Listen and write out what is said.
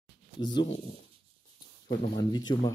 So, ich wollte noch mal ein Video machen.